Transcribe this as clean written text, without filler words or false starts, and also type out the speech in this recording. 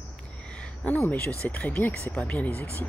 Ah non, mais je sais très bien que c'est pas bien les excitants.